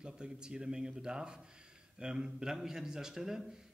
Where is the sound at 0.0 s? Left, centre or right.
Centre.